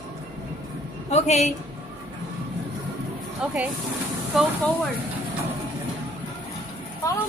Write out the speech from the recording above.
Okay. Okay. Go forward. Follow.